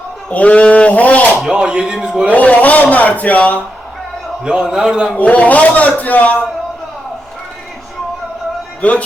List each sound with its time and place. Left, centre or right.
0.3 s a sound: left
1.5 s speech: centre
2.3 s a man's voice: left
4.4 s speech: centre
5.1 s a man's voice: left
8.8 s a man's voice: left